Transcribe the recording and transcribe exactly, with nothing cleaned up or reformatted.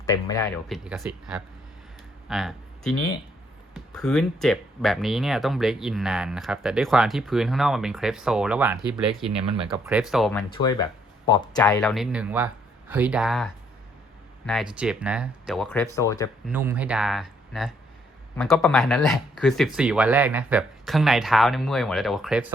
เต็มไม่ได้เดี๋ยวผิดลิขสิทธิ์นะครับ อ่า ทีนี้ พื้นเจ็บแบบนี้เนี่ยต้อง break in นานนะครับ แต่ด้วยความที่พื้นข้างนอกมันเป็น crepe sole ระหว่างที่ break in เนี่ยมันเหมือนกับ crepe sole มันช่วยแบบปลอบใจเรานิดนึงว่า เฮ้ยดา นายจะเจ็บนะ แต่ว่า crepe sole จะนุ่มให้ดานะ มันก็ประมาณนั้นแหละ คือ สิบสี่ วันแรกนะ แบบข้างในเท้าเนี่ยเมื่อยหมดแล้วแต่ว่า crepe